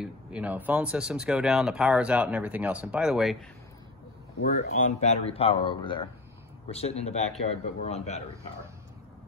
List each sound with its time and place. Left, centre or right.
0.0 s speech: centre
4.4 s speech: left